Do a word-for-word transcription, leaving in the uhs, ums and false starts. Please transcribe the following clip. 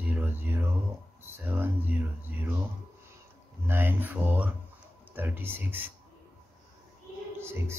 Zero zero seven zero zero nine four thirty six six.